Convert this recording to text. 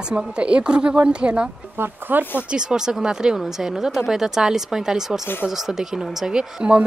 Mummy त एक रुपियाँ पनि थिएन। भर्खर 25 वर्षको मात्रै हुनुहुन्छ, हेर्नु त तपाईँ त 40-45 वर्षको जस्तो देखिनुहुन्छ कि। म।